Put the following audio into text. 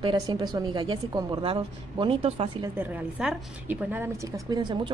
Espera siempre su amiga Jessie con bordados bonitos, fáciles de realizar. Y pues nada, mis chicas, cuídense mucho.